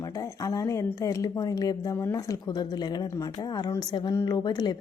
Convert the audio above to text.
అలానే ఎంత early morning లేపుదామన్నా అసలు కుదరదు, లెగడనమాట. అరౌండ్ 7 లోపు అయితే.